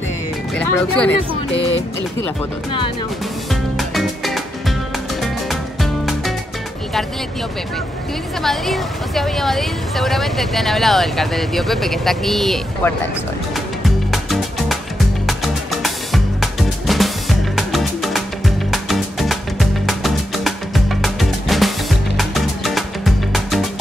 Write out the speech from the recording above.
De las producciones, que es elegir las fotos. No, no. El cartel de Tío Pepe. Si venís a Madrid, o si has venido a Madrid, seguramente te han hablado del cartel de Tío Pepe que está aquí en Puerta del Sol.